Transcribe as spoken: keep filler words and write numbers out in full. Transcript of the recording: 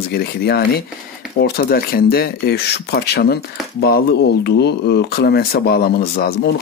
gerekir. Yani orta derken de e, şu parçanın bağlı olduğu e, klemense bağlamanız lazım. Onu